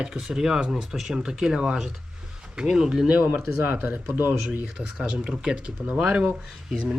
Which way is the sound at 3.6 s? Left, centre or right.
Right.